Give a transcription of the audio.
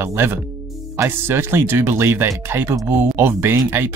11. I certainly do believe they are capable of being a